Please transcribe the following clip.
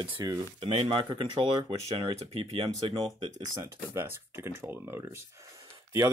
To the main microcontroller, which generates a PPM signal that is sent to the VESC to control the motors. The other